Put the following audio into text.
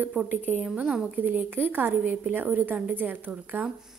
പൊട്ടിക്കഴിയുമ്പോൾ നമുക്കിതിലേക്ക് കറിവേപ്പില ഒരു തണ്ട് ചേർത്ത് കൊടുക്കാം.